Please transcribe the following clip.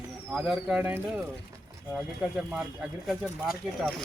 Aadhaar card and agriculture market office.